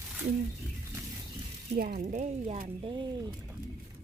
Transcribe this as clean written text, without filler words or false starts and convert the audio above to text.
ย้านเด้ ย้านเด้